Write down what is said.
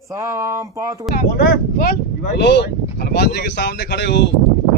बोल। बोलो, हनुमान जी के सामने खड़े हो।